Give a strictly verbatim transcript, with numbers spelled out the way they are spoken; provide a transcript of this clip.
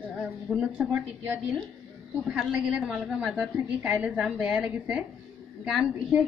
গুণোৎসৱৰ তৃতীয় দিন। খুব ভাল লাগিলে তোমালোকৰ মাজত থাকি। কাইলৈ যাম, বেয়াই লাগিছে। গান বিশেষ।